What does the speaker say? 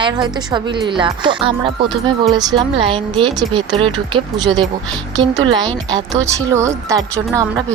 মায়ের হয়তো সবই লীলা। তো আমরা প্রথমে বলেছিলাম লাইন দিয়ে যে ভেতরে ঢুকে পুজো দেব, কিন্তু লাইন এত ছিল তার জন্য আমরা।